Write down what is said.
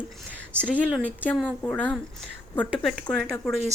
స్త్రీలు నిత్యము కూడా బొట్టు పెట్టుకునేటప్పుడు ఈ.